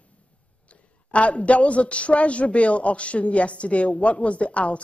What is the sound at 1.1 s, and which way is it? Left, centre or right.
A man's voice, left.